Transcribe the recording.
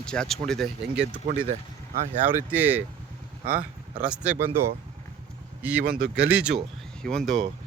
ಚಾಚ್ಕೊಂಡಿದೆ, ಹೆಂಗೆ ಎದ್ದುಕೊಂಡಿದೆ, ಯಾವ ರೀತಿ ರಸ್ತೆಗೆ ಬಂದು ಈ ಒಂದು ಗಲೀಜು, ಈ ಒಂದು.